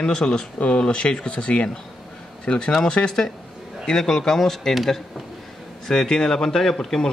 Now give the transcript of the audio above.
O los shapes que está siguiendo. Seleccionamos este y le colocamos Enter. Se detiene la pantalla porque hemos